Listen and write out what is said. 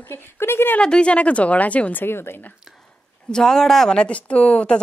कुनै कुनै बेला दुईजनाको झगडा चाहिँ हुन्छ कि हुँदैन? झगडा भने त्यस्तो त।